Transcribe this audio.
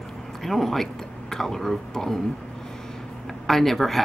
I don't like that color of bone. I never have.